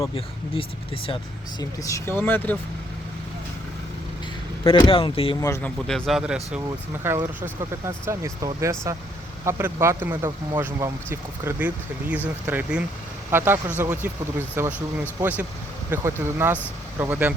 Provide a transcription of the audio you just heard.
Пробіг 257 тисяч кілометрів. Переглянути її можна буде за адресою вулиці Михайла Грушевського, 15, місто Одеса. А придбати ми допоможемо вам автівку в кредит, лізинг, трейдин, а також за готівку, друзі, це ваш улюблений спосіб. Приходьте до нас, проведемо.